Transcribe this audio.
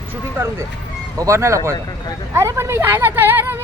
Shooting करून दे, खबर नाही लपवायचं. अरे, पण मी यायला तयार आहे.